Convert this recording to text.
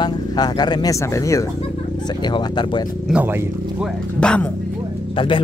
Van a sacar remesa han venido. Eso va a estar bueno. No va a ir. Vamos. Tal vez.